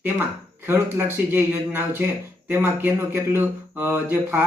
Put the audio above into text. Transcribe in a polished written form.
તેમાં ખેડૂતલક્ષી જે યોજનાઓ છે તેમાં કેનું કેટલું જે.